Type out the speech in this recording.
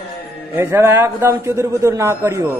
এসব একদম চুদুর বুদুর না করিও।